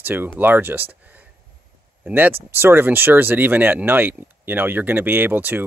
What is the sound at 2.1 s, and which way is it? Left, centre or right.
Speech, right.